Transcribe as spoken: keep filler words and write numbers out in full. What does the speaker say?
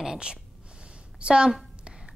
So.